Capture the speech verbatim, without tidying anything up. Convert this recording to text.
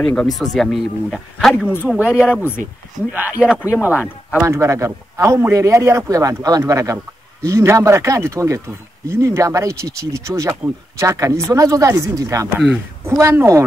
Bararenga misozi ya Mibunda, harya umuzungu yari yaraguze, yarakuyemo abantu, abantu baragaruka. Aho Murere yari yarakuye abantu, abantu baragaruka. Iyi ntambara kandi twongere tuvuge, iyi ni intambara y'iciciro coja ku cakane, izo nazo zari izindi ntambara. Kuba none.